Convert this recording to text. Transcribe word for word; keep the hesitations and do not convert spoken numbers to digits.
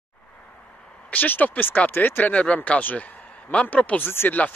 Krzysztof Pyskaty, trener bramkarzy. Mam propozycję dla